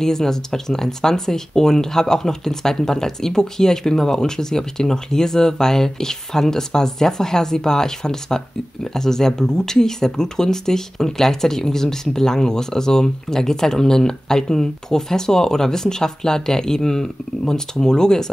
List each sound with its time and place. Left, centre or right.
0.0 s speech: centre